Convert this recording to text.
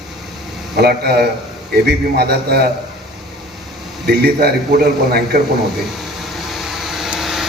मला वाटतं एबीपी माझाचा दिल्लीचा रिपोर्टर पण, अँकर पण होते.